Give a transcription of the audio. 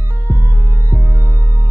(no speech)